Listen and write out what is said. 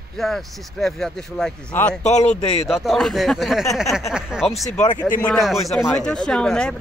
Já se inscreve, já deixa o likezinho, né? Atola o dedo, atola o dedo. Vamos embora que tem muita coisa mais. Tem muito chão, né?